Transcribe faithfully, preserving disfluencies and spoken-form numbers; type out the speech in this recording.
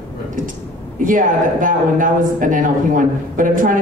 Yeah, that, that one, that was an N L P one. But I'm trying to